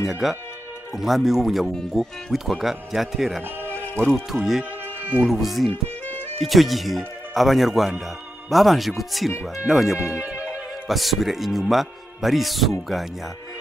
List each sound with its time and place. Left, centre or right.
0.0 s speech: centre
5.7 s music: left
6.4 s speech: centre